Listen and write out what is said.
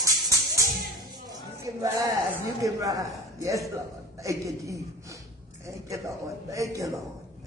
You can rise. You can rise. Yes, Lord. Thank you, Jesus. Thank you, Lord. Thank you, Lord.